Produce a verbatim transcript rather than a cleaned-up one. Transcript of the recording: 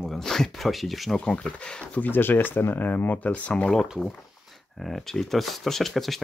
Mówiąc najprościej, dziewczyną konkret. Tu widzę, że jest ten model samolotu, czyli to jest troszeczkę coś.